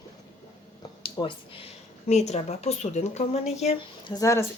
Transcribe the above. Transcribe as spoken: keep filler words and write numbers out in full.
Ось. Мені треба посудинка в мене є. Зараз.